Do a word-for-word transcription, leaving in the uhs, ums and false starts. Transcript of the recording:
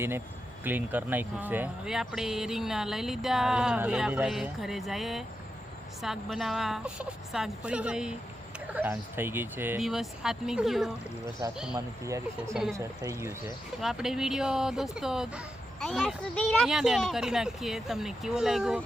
એને ક્લીન કરી નાખ્યું છે. હા, હવે આપણે રીંગણા લઈ લીધા. હવે રીંગણા લઈ લીધા છે. આપણે ઘરે જઈએ શાક બનાવવા. સાંજ પડી ગઈ. સાંજ થઈ ગઈ છે. દિવસ આથમી ગયો. દિવસ આથમવાની તૈયારી છે, સનસેટ થઈ ગયું છે. તો આપણે વિડીયો દોસ્તો અહીંયા સુધી અહીંયા એન્ડ કરી નાખીએ. તમને કેવો લાગ્યો?